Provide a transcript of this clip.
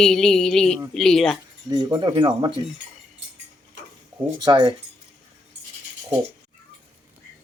ลีลีลีลีล่ะ ดีก่อนเด้อพี่น้องมันสิ คุใส่ โคก